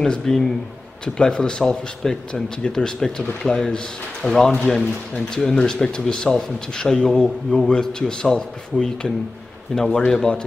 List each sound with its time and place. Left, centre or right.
0.0 s speech: centre